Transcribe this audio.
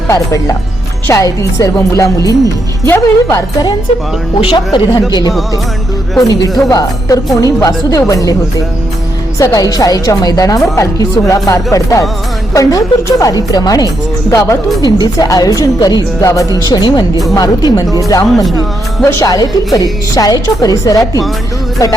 पार पडला. शाळेतील सर्व मुला मुलींनी यावेळी वारकऱ्यांचे पोशाख परिधान केले होते. कोणी विठोबा तर कोणी वासुदेव बनले होते. सकाळी शाळेच्या मैदानावर पालखी सोहळा पार पडताच पंढरपूरच्या वारीप्रमाणेच गावातून दिंडीचे आयोजन करीत गावातील शनी मंदिर, मारुती मंदिर, राम मंदिर व शाळेच्या परिसरातील.